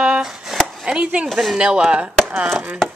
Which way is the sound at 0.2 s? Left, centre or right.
Centre.